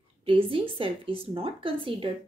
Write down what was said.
Praising self is not considered.